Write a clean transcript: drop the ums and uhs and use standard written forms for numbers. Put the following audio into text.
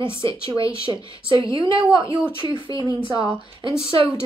This situation. So you know what your true feelings are, and so do